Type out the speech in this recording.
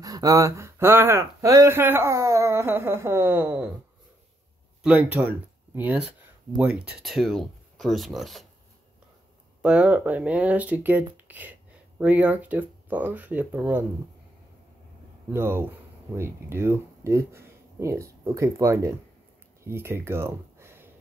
Plankton. Yes? Wait till Christmas. But I managed to get reactive ship run. No. Wait, you do? Yes. Okay, fine then. He can go.